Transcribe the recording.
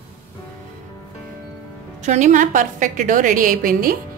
చూడండి, మన perfect do ready అయిపోయింది.